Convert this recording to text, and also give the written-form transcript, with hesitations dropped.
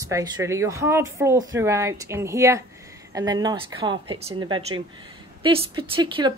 Space really. Your hard floor throughout in here, and then nice carpets in the bedroom. This particular